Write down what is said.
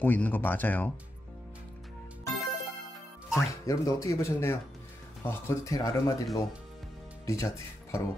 있는 거 맞아요. 자, 여러분들 어떻게 보셨나요? 거드테일 아르마딜로 리자드 바로